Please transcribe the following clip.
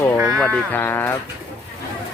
ผมสวัสดีครับ